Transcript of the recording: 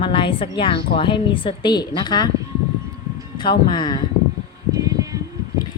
อะไรสักอย่างขอให้มีสตินะคะ เข้ามา